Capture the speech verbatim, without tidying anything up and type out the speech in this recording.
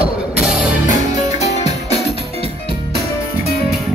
(no speech)